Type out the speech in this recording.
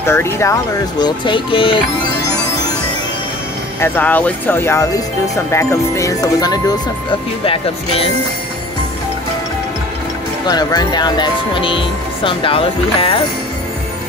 $30, we'll take it. As I always tell y'all, at least do some backup spins. So we're going to do a few backup spins. Going to run down that 20 some dollars we have.